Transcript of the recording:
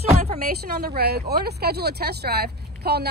Information on the Rogue or to schedule a test drive, call